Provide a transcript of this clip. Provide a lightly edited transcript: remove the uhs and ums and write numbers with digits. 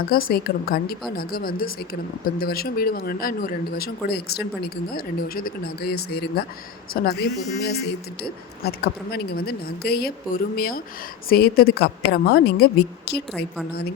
நகை சேர்க்கணும், கண்டிப்பாக நகை வந்து சேர்க்கணும். இப்போ இந்த வருஷம் வீடு வாங்கணும்னா இன்னும் 2 வருஷம் கூட எக்ஸ்டெண்ட் பண்ணிக்கோங்க. 2 வருஷத்துக்கு நகையை சேருங்க. ஸோ நகையை பொறுமையாக சேர்த்துட்டு அதுக்கப்புறமா நீங்கள் வந்து நகையை பொறுமையாக சேர்த்ததுக்கு அப்புறமா நீங்கள் விற்க ட்ரை பண்ணாதீங்க.